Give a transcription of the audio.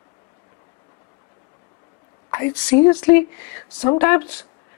I seriously sometimes.